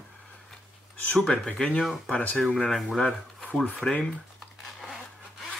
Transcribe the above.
Súper pequeño para ser un gran angular full frame.